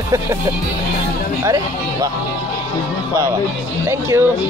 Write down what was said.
अरे वाह वाह वाह, thank you.